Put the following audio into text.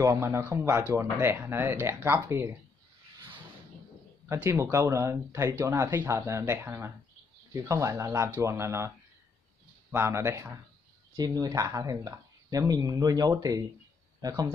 Chuồng mà nó không vào chuồng nó đẻ góc kia. Con chim bồ câu nó thấy chỗ nào thích hợp là nó đẻ mà, chứ không phải là làm chuồng là nó vào nó đẻ. Chim nuôi thả thì vậy. Nếu mình nuôi nhốt thì nó không.